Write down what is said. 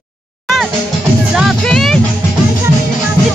Zafer.